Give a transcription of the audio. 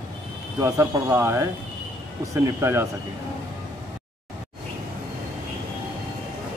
जो असर पड़ रहा है उससे निपटा जा सके।